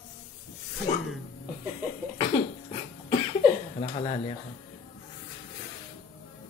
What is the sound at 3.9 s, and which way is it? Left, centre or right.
Speech, left.